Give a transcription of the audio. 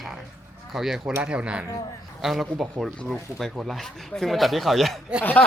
เขาใหญ่โคราชแถวนั้นอ้าวแล้วกูบอกโคกูไปโคราชซึ่งมันจัดที่เขาใหญ่